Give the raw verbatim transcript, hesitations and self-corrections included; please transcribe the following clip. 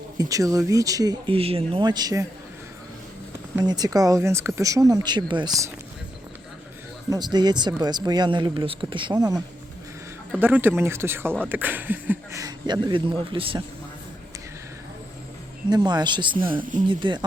І чоловічі, і жіночі. Мені цікаво, він з капюшоном чи без. Ну, здається, без, бо я не люблю з капюшонами. Подаруйте мені хтось халатик. Я не відмовлюся. Немає щось на ніде.